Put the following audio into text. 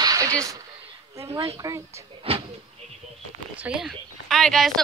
We're just living life great. So yeah. Alright guys, so.